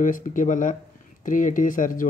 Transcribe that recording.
USB cable 380 surge.